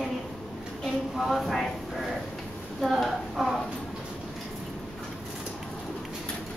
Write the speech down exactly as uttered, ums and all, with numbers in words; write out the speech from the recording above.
And, and qualified for the um.